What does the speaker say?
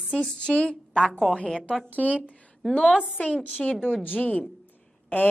Assistir, tá correto aqui. No sentido de.